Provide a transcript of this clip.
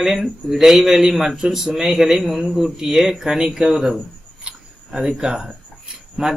இடைவெளி மற்றும் சுமைகளை முன்கூட்டியே கணிக்க உதவும். அதுக்காக.